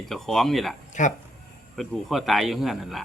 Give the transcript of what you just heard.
เจ้าของนี่ล่ะ ครับ เพิ่นผูกคอตายอยู่เฮือนนั่นล่ะ